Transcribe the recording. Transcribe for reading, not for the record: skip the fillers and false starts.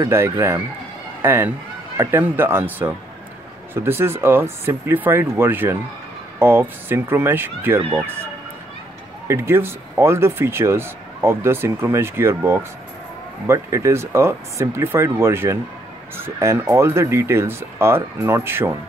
Diagram and attempt the answer. So this is a simplified version of Synchromesh gearbox. It gives all the features of the Synchromesh gearbox, but it is a simplified version and all the details are not shown.